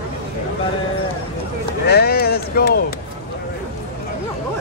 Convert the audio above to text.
Hey, let's go.